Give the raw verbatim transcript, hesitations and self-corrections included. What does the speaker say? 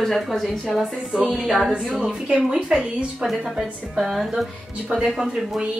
Projeto com a gente, ela aceitou. Sim, sim. Obrigada, viu, Lu? Fiquei muito feliz de poder estar participando, de poder contribuir.